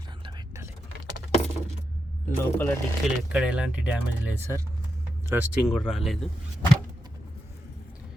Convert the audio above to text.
అందులో పెట్టాలి. లోపల డిక్కీలో ఎక్కడ ఎలాంటి డ్యామేజ్ లేదు సార్. రస్టింగ్ కూడా రాలేదు.